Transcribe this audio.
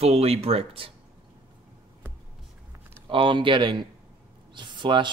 Fully bricked. All I'm getting is a flash.